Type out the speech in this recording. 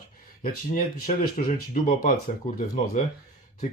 Ja ci nie przyszedłeś tu, żebym ci dubał palcem, kurde, w nodze.